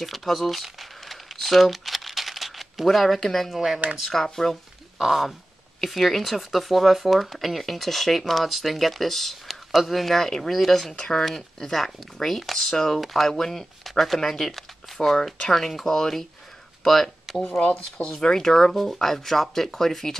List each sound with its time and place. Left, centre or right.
0.0 s crumpling: centre
3.4 s speech: centre
4.0 s speech: centre
4.9 s speech: centre
11.0 s speech: centre
14.9 s a sound: centre
15.2 s speech: centre
16.8 s a sound: centre
17.6 s speech: left; by 20.2 s centre